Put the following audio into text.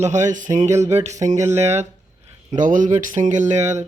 হয় single bed single layer, double bed single layer.